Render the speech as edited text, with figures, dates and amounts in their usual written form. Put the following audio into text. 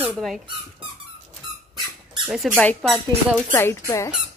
छोड़ दो बाइक। वैसे बाइक पार्किंग का उस साइड पे है।